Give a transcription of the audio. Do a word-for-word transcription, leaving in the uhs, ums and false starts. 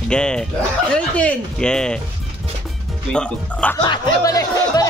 Ge. eighteen. Ge. twenty-two. Mali, mali.